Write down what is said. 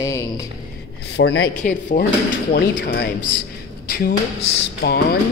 Fortnite Kid 420 times to spawn.